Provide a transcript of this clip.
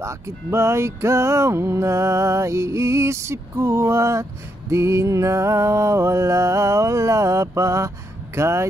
Bakit ba ikaw naiisip ko at di na wala-wala pa kahit.